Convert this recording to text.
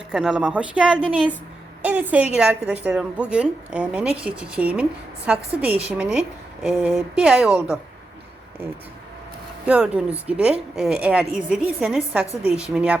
Kanalıma hoş geldiniz. Evet sevgili arkadaşlarım, bugün menekşe çiçeğimin saksı değişimini bir ay oldu. Evet. Gördüğünüz gibi eğer izlediyseniz saksı değişimini yaptım.